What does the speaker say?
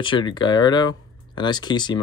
Richard Gallardo, a nice Casey